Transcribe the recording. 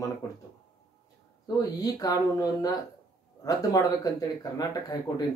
ಕೊಡ್ತು. ಸೊ ಈ ಕಾನೂನನ್ನು ರದ್ದು ಮಾಡ್ಬೇಕಂತೇಳಿ ಕರ್ನಾಟಕ ಹೈಕೋರ್ಟ್.